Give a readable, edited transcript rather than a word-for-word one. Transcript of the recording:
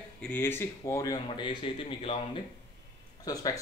ఇది AC over view అనమాట. AC అయితే మీకు ఇలా ఉంది. So specs.